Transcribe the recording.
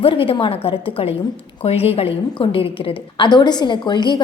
ஒவ்வொரு விதமான கருத்துக்களையும் கொள்கைகளையும் கொண்டிருக்கிறது. அதோடு சில கொள்கைகள்.